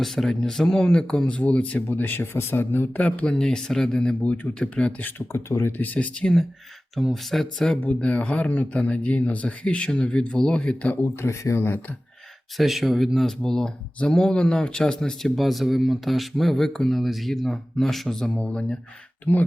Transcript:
Безпосередньо замовником. З вулиці буде ще фасадне утеплення, і зсередини будуть утепляти, штукатуритися стіни, тому все це буде гарно та надійно захищено від вологи та ультрафіолета. Все, що від нас було замовлено, в частності базовий монтаж, ми виконали згідно нашого замовлення. Тому